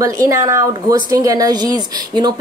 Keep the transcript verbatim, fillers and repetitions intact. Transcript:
In and out, ghosting energies, you know.